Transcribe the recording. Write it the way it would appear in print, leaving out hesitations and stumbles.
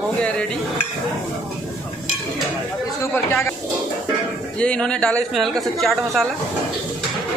हो गया रेडी। इसके ऊपर क्या ये इन्होंने डाला इसमें हल्का सा चाट मसाला।